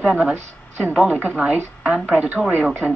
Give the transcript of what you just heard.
Venomous, symbolic of lies and predatorial.